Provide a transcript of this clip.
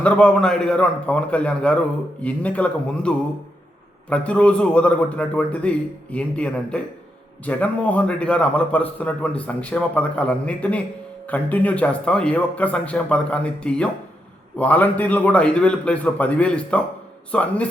చంద్రబాబు నాయుడు గారు అండ్ పవన్ కళ్యాణ్ గారు ఎన్నికలకు ముందు ప్రతిరోజు ఊదరగొట్టినటువంటిది ఏంటి అని అంటే, జగన్మోహన్ రెడ్డి గారు అమలుపరుస్తున్నటువంటి సంక్షేమ పథకాలన్నింటినీ కంటిన్యూ చేస్తాం, ఏ ఒక్క సంక్షేమ పథకాన్ని తీయం, వాలంటీర్లు కూడా 5,000 ప్లేస్లో 10,000 ఇస్తాం, సో అన్ని.